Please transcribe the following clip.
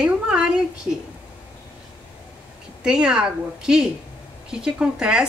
Tem uma área aqui que tem água aqui, o que que acontece?